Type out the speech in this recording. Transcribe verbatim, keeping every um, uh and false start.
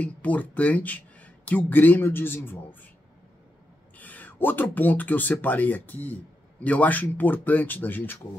Importante que o Grêmio desenvolve. Outro ponto que eu separei aqui, e eu acho importante da gente colocar,